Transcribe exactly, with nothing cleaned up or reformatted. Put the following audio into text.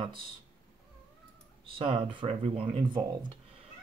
That's sad for everyone involved.